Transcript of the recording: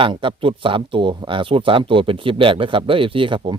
างกับชุดสามตัวชุดสามตัวเป็นคลิปแรกนะครับเด้อ FC ครับผม